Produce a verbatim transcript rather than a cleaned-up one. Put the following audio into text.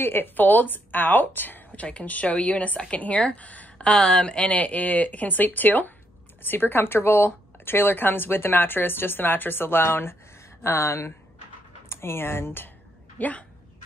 It folds out, which I can show you in a second here. Um, and it, it can sleep too. Super comfortable. Trailer comes with the mattress, just the mattress alone. Um, and yeah.